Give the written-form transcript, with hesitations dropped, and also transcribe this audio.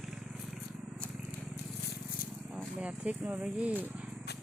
ออกแบบเทคโนโลยี